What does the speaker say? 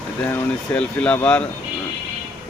দেখেন উনি সেলফি লাভার।